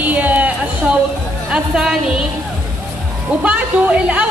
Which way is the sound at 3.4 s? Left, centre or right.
Centre.